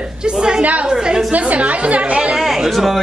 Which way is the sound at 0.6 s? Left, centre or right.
Right.